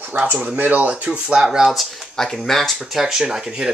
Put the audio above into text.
Routes over the middle, two flat routes. I can max protection. I can hit a